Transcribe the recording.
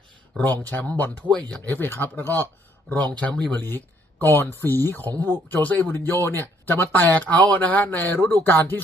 รองแชมป์บอลถ้วยอย่าง FA ครับแล้วก็รองแชมป์พรีเมียร์ลีกก่อนฝีของโจเซ่มูรินโญ่เนี่ยจะมาแตกเอานะฮะในฤดูกาลที่